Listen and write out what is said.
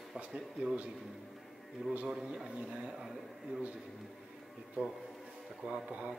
Vlastně iluzivní. Iluzorní ani ne, ale iluzivní. Je to taková pohádka.